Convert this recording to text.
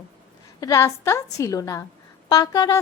রাস্তা ছিল না, পাকা।